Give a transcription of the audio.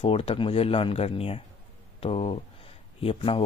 4 तक मुझे लर्न करनी है। तो ये अपना हो।